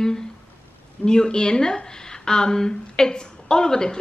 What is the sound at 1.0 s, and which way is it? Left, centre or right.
A woman's voice, centre.